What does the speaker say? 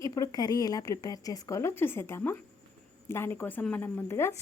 ఇప్పుడు కర్రీ ఎలా ప్రిపేర్ చేసుకోవాలో చూసేద్దామా. దానికోసం మనం ముందుగా